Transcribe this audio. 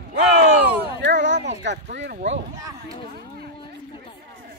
Whoa! Gerald almost got three in a row.